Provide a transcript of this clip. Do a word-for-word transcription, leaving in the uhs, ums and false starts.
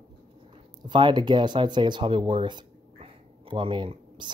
If I had to guess, I'd say it's probably worth, well, I mean,